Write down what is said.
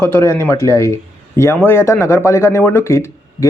खतोरे यांनी म्हटले आहे. यामुळे येत्या नगरपालिका निवडणुकीत.